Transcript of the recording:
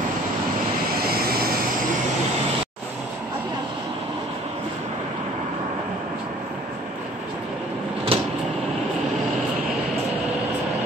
(no speech)